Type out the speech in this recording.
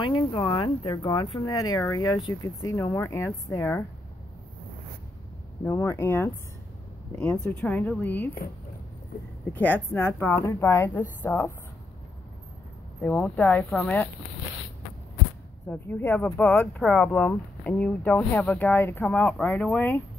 And gone. They're gone from that area. As you can see, no more ants there. No more ants. The ants are trying to leave. The cat's not bothered by this stuff. They won't die from it. So if you have a bug problem and you don't have a guy to come out right away,